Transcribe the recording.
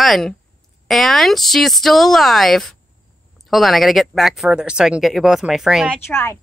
Done. And she's still alive. Hold on, I got to get back further so I can get you both in my frame. I tried.